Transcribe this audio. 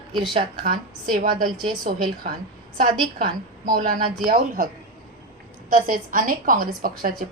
इर्शाद खान, सेवा दलचे सोहेल खान, सादिक खान, मौलाना जियाउल हक तसेच अनेक काँग्रेस पक्षाचे.